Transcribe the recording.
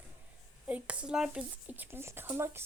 Kızlar, biz ikimiz kalmak.